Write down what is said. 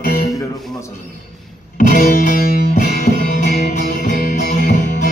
Güle güle kullansın.